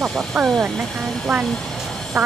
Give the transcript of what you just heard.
บอกว่าเปิดนะคะวัน